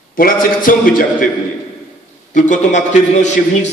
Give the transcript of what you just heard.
Polacy chcą być aktywni, tylko tą aktywność się w nich